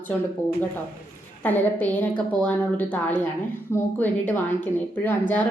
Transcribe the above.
വാങ്ങിച്ചുകൊണ്ട് പോകും കേട്ടോ. തലയിലെ പേനൊക്കെ പോകാനുള്ളൊരു താളിയാണ് മോക്ക് വേണ്ടിയിട്ട് വാങ്ങിക്കുന്നത്. എപ്പോഴും 5-6.